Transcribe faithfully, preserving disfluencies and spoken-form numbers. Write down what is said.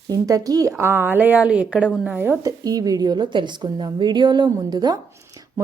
ఇంతకీ ఆ ఆలయాలు ఎక్కడ ఉన్నాయో ఈ వీడియోలో తెలుసుకుందాం. వీడియోలో ముందుగా.